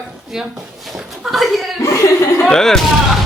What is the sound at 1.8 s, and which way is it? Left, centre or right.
Speech, left.